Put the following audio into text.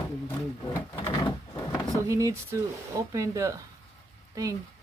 So he needs to open the thing.